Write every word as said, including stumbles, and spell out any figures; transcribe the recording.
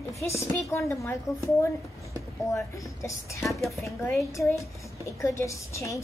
If you speak on the microphone or just tap your finger into it, it could just change.